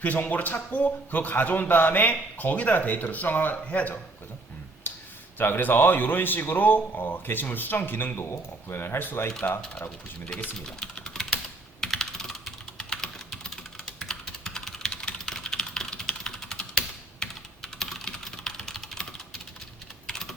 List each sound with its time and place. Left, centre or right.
0.0 s a man's voice: left
4.9 s a sound: left
5.4 s a man's voice: left
8.1 s a man's voice: left
10.7 s typing: centre
14.0 s computer keyboard: centre
20.1 s typing: centre